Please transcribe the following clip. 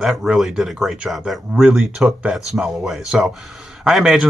That really did a great job. That really took that smell away. So I imagine